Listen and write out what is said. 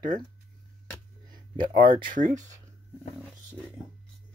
We got R-Truth. Let's see.